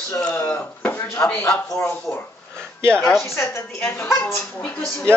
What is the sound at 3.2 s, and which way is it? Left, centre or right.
Speech, left.